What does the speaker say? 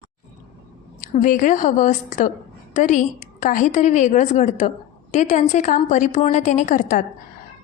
वेगळं हवं असतं तरी काहीतरी वेगळंच घडतं. ते त्यांचे काम परिपूर्णतेने करतात.